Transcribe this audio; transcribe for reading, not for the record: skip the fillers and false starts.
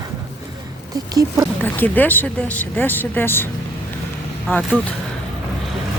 Такі так ідеш, ідеш, ідеш, ідеш. А тут.